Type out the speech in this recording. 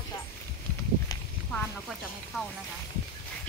ควานเราก็จะไม่เข้านะคะ